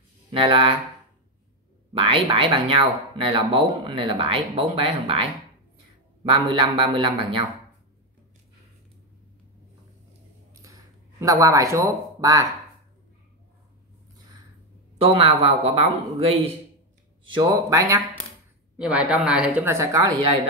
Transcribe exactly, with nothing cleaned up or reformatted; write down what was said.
Này là bảy, bảy bằng nhau, này là bốn, này là bảy, bốn bé hơn bảy. ba mươi lăm, ba mươi lăm bằng nhau. Chúng ta qua bài số ba. Tô màu vào quả bóng ghi số bé nhất. Như vậy trong này thì chúng ta sẽ có là gì đây?